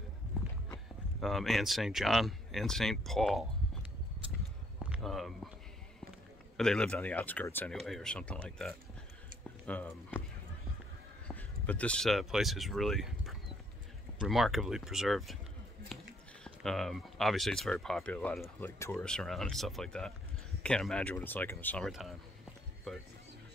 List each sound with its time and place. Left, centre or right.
1.2 s speech: centre
4.7 s a sound: centre
6.5 s speech: centre
11.2 s speech: centre
15.9 s a sound: centre
16.4 s speech: centre
22.9 s music: centre